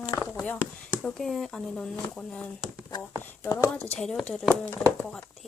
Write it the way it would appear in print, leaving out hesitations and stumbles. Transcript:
할 거고요. 여기 안에 넣는 거는 뭐 여러 가지 재료들을 넣을 것 같아요.